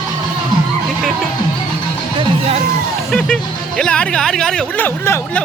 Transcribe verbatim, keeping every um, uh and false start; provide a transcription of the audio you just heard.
எல்லாம் ஆடுங்க ஆடுங்க ஆடுங்க. உள்ள உள்ள உள்ள.